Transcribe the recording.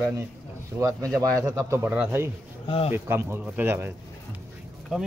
नहीं, शुरुआत में जब आया था तब तो बढ़ रहा था ही, हाँ। फिर कम होता जा रहा है। कम।